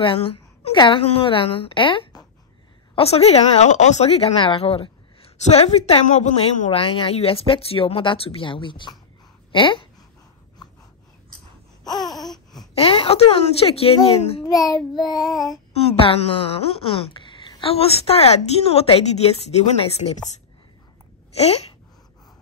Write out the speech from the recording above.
Nụ m ga-arahụ n'ụra nụ. Ee, ọsọ gị ga na-arahụ ụra. So every time ọbụla ị mụrụ anya, you expect your mother to be awake. Eh? Eh, ọ dịrọ nụ, check enyi. Mba no. I was tired. Do you know what I did yesterday when I slept? Eh?